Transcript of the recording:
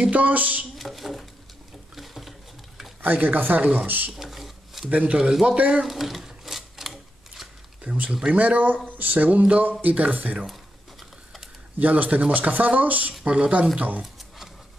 Hay que cazarlos dentro del bote. Tenemos el primero, segundo y tercero. Ya los tenemos cazados, por lo tanto,